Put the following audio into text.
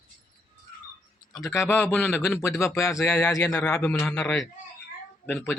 आता काय बाबा बनवणार गणपती बाप्पा आज आज येणार, अभिमान होणार आहे गणपती.